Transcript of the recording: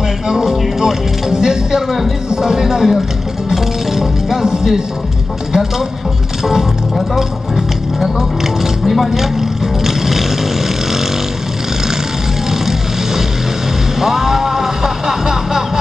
Это руки и ноги. Здесь первая вниз, остальные наверх. Газ здесь. Готов? Готов? Готов? Внимание!